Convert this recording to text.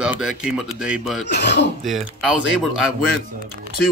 That came up today, but Yeah. I was able. I went to.